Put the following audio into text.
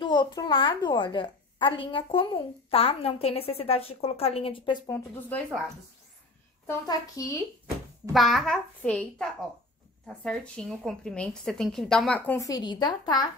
Do outro lado, olha, a linha comum, tá? Não tem necessidade de colocar linha de pesponto dos dois lados. Então, tá aqui, barra feita, ó. Tá certinho o comprimento, você tem que dar uma conferida, tá?